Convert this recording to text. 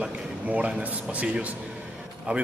La que mora en estos pasillos. Ha habido